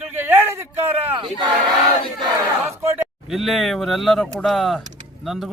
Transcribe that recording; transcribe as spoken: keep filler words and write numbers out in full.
ಹೇಳಿ ಧಿಕ್ಕಾರ. ಹೊಸಕೋಟೆ. ಇಲ್ಲಿ ಇವರೆಲ್ಲರೂ ಕೂಡ ನಂದಗು.